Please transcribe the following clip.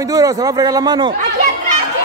Muy duro, se va a fregar la mano. Aquí atrás.